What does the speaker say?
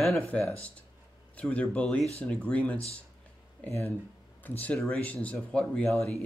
Manifest through their beliefs and agreements and considerations of what reality